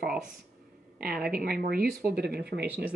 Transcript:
False. And I think my more useful bit of information is